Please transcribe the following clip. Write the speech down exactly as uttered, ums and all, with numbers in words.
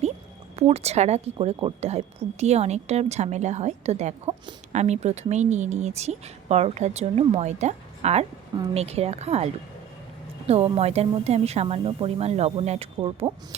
পুর ছাড়া কি করে করতে হয়, পুর দিয়ে অনেকটা ঝামেলা হয়। তো দেখো, আমি প্রথমেই নিয়ে নিয়েছি পরোটার জন্য ময়দা আর মেখে রাখা আলু। তো ময়দার মধ্যে আমি সামান্য পরিমাণ লবণ অ্যাড করব।